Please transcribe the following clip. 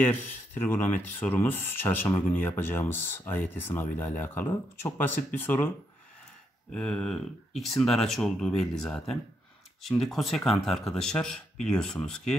Diğer trigonometri sorumuz çarşamba günü yapacağımız AYT sınavı ile alakalı. Çok basit bir soru. X'in dar açı olduğu belli zaten. Şimdi kosekant arkadaşlar biliyorsunuz ki.